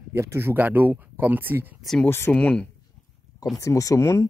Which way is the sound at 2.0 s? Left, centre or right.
Left.